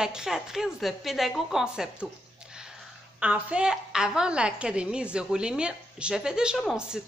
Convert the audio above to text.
La créatrice de Pédago Concepto. En fait, avant l'Académie Zéro Limite, j'avais déjà mon site.